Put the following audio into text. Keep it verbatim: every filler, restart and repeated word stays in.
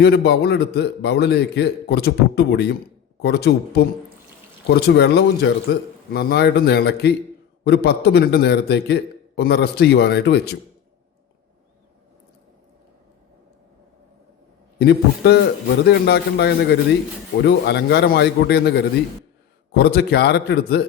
ഇനി ഒരു ബൗളെടുത്ത് ബൗളിലേക്ക് കുറച്ച് പുട്ടുപൊടിയും കുറച്ച് ഉപ്പും കുറച്ച് വെള്ളവും ചേർത്ത് നന്നായിട്ടൊന്ന് ഇളക്കി ഒരു പത്ത് മിനിറ്റ് നേരത്തേക്ക് ഒന്ന് റെസ്റ്റ് ചെയ്യുവാനായിട്ട് വെച്ചു. ഇനി പുട്ട് വെറുതെ ഉണ്ടാക്കണ്ട എന്ന് കരുതി, ഒരു അലങ്കാരമായിക്കോട്ടെ എന്ന് കരുതി കുറച്ച് ക്യാരറ്റ് എടുത്ത്.